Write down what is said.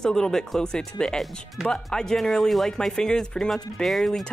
A little bit closer to the edge. But I generally like my fingers pretty much barely